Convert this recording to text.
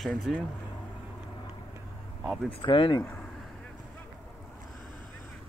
Schön sehen. Ab ins Training.